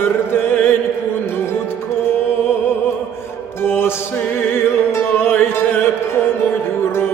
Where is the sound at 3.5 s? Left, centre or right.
Left.